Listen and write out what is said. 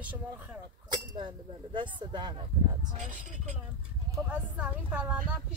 شما رو خراب کنه. بله بله، دست درد نکنه. خواهش می‌کنم. خب عزیزم، این پرونده پیش.